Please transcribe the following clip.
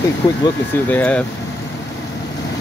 Take a quick look and see what they have.